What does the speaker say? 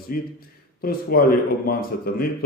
Світ, то схвалює обман сатани, то